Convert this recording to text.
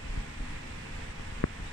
(no speech)